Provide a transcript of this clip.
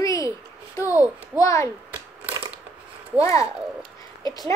3, 2, 1. Wow, it's